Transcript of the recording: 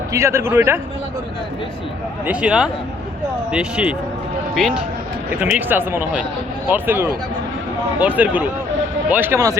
কি জাতের গরু এটা? দেশি না? দেশি প্রিন্ট একটু মিক্স আছে মনে হয়। করসের গরু, করসের গরু। বয়স কেমন আছে?